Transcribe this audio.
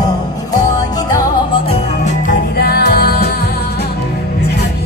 허이 넘어간다 아리랑.